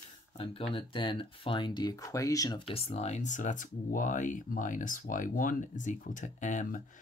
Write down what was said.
I'm going to then find the equation of this line. So that's y minus y1 is equal to m.